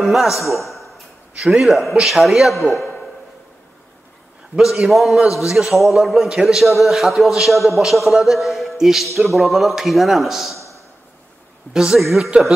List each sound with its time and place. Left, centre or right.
0.0 s a man's voice: centre
1.3 s a man's voice: centre
1.6 s a man's voice: centre
4.6 s a man's voice: centre
11.7 s a woman's voice: centre